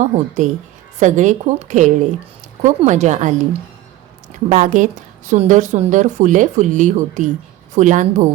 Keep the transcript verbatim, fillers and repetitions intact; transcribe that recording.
होते. सगळे खूप खेळले. खूप मजा आली. बागेत सुंदर सुंदर फुले फुलली होती. फुलांभोवती.